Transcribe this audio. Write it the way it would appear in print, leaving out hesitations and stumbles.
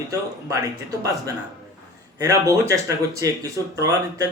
তো বাড়িতে তো বাঁচবে না। এরা বহু চেষ্টা করছে, কিছু ট্রলার ইত্যাদি।